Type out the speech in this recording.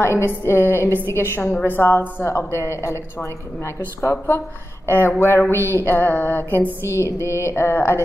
Investigation results of the electronic microscope, where we can see the